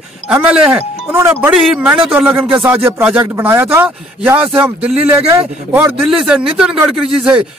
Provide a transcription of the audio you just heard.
MLA हैं, उन्होंने बड़ी ही मेहनत और लगन के साथ ये प्रोजेक्ट बनाया था। यहाँ से हम दिल्ली ले गए और दिल्ली से नितिन गडकरी जी से।